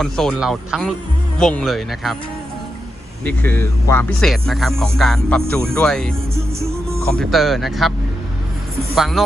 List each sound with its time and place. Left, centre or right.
0.0 s speech: centre
3.2 s speech: centre
9.0 s speech: centre